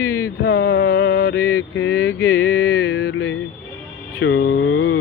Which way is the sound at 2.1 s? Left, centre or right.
Centre.